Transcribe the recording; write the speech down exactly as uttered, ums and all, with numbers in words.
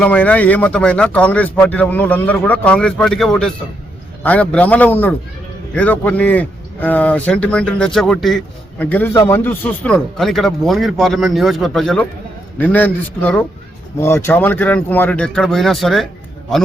కులమైనా ఏ మతమైనా కాంగ్రెస్ పార్టీలో ఉన్న వాళ్ళందరూ కూడా కాంగ్రెస్ పార్టీకే ఓటేస్తారు. ఆయన భ్రమలో ఉన్నాడు. ఏదో కొన్ని సెంటిమెంట్ రెచ్చగొట్టి గెలుద్దామని చూస్తున్నాడు. కానీ ఇక్కడ భువనగిరి పార్లమెంట్ నియోజకవర్గ ప్రజలు నిర్ణయం తీసుకున్నారు. చామల కిరణ్ కుమార్ రెడ్డి ఎక్కడ పోయినా సరే. అను.